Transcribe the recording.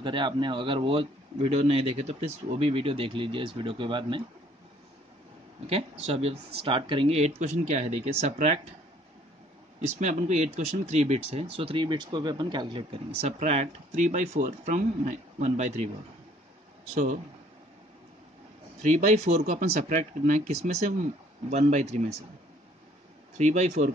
करें आपने अगर वो वीडियो नहीं देखे तो प्लीज़ वो भी वीडियो देख लीजिए इस वीडियो के बाद में। ओके, सो अभी स्टार्ट करेंगे। एट्थ क्वेश्चन क्या है देखिए, सब्ट्रैक्ट। इसमें अपन को eighth question 3 bits है, सो 3 बिट्स को भी अपन कैलकुलेट करेंगे। Subtract 3/4 from 1/3 4। So 3/4 को अपन सब्ट्रैक्ट करना है किसमें से, 1/3 में से। 3/4।